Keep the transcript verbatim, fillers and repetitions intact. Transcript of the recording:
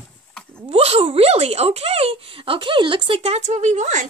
Whoa, really? Okay. Okay, looks like that's what we want.